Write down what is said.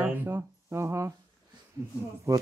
Все. Ага. Вот.